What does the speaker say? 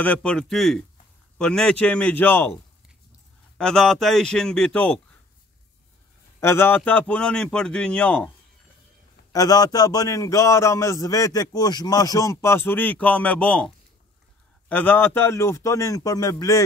Edhe për ty, për ne që jemi gjallë, edhe ata ishin mbi tokë, edhe ata punonin për dynja, edhe ata bënin gara mes vete kush ma shumë pasuri ka me bo, edhe ata luftonin për me ble.